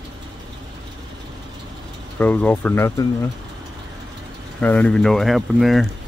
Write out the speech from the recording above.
That was all for nothing, huh? I don't even know what happened there.